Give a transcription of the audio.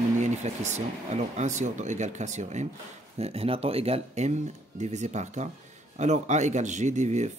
مني يعني في la question. Alors 1 sur tau égale K sur M. هنا tau égale M divisé par K. Alors A égale G.